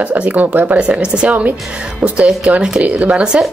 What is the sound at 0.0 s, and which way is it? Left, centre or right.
Speech, right.